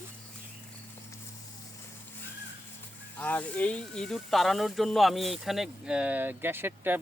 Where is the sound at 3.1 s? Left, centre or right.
Centre.